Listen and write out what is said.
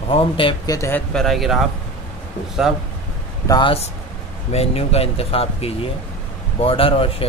Home tab के तहत paragraph सब टास्क मेन्यू का इंतखाब कीजिए। बॉर्डर और।